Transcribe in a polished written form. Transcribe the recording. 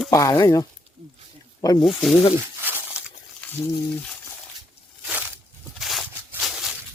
ป่าเลยเนาะ ปล่อยหมูฝูงครับ